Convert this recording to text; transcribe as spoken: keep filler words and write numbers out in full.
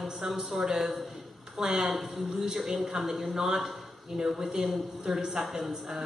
Some sort of plan if you lose your income that you're not, you know, within thirty seconds of.